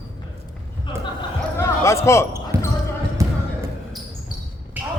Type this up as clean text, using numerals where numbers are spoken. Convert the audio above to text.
Nice cut.